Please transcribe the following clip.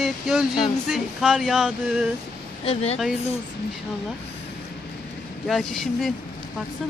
Evet, Gölcüğümüze kar yağdı. Evet. Hayırlı olsun inşallah. Gerçi şimdi baksana.